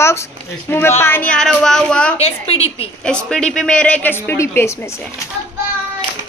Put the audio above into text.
Box, मुंह में पानी आ रहा, वाह वाह। SPDP. SPDP मेरे एक SPDP इसमें से।